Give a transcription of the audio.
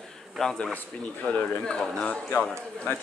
让整个斯宾尼克的人口呢掉了。那。